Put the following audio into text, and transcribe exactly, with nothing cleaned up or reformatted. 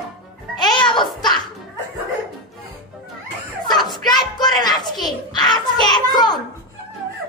এই অবস্থা। সাবস্ক্রাইব করেন আজকে, আজকে এখন।